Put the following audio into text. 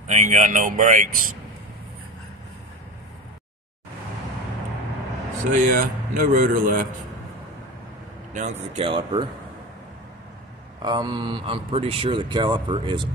Ain't got no brakes. So yeah, no rotor left. Down to the caliper. I'm pretty sure the caliper is